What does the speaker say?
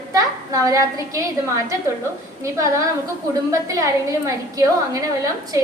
അടുത്ത നവരാത്രിക്കേ ഇത് മാറ്റത്തുള്ളൂ. ഇനിയിപ്പോൾ അഥവാ നമുക്ക് കുടുംബത്തിൽ ആരെങ്കിലും മരിക്കുകയോ അങ്ങനെ വല്ലതും.